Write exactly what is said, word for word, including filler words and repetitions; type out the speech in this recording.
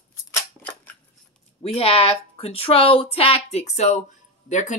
We have control tactics. So they're